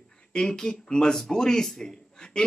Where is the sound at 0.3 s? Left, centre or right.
Centre.